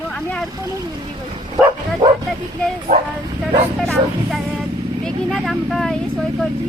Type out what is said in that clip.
आमी आडकोनूच उरली कशी. ताका जाता तितले चडान चड आमची बेगिनाच आमकां ही सोय करची.